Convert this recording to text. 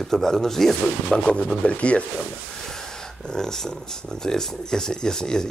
Kryptowalut, znaczy jest bankowe bąbelki, jest, prawda? Więc to jest.